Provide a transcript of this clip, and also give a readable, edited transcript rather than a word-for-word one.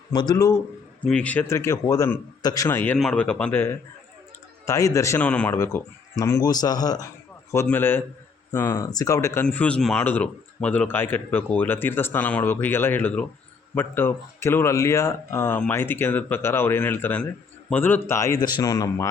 ಮೊದಲು ನೀವು ಈ ಕ್ಷೇತ್ರಕ್ಕೆ ಹೋದ ತಕ್ಷಣ ಏನು ಮಾಡಬೇಕಪ್ಪ ಅಂದರೆ ತಾಯಿ ದರ್ಶನವನ್ನು ಮಾಡಬೇಕು. ನಮಗೂ ಸಹ ಹೋದ್ಮೇಲೆ ಸಿಕ್ಕಾಪಟ್ಟೆ ಕನ್ಫ್ಯೂಸ್ ಮಾಡಿದ್ರು. ಮೊದಲು ಕಾಯಿ ಕಟ್ಟಬೇಕು, ಇಲ್ಲ ತೀರ್ಥ ಸ್ನಾನ ಮಾಡಬೇಕು, ಹೀಗೆಲ್ಲ ಹೇಳಿದ್ರು. ಬಟ್ ಕೆಲವರು ಅಲ್ಲಿಯ ಮಾಹಿತಿ ಕೇಂದ್ರದ ಪ್ರಕಾರ ಅವ್ರು ಏನು ಹೇಳ್ತಾರೆ ಅಂದರೆ, ಮೊದಲು ತಾಯಿ ದರ್ಶನವನ್ನು.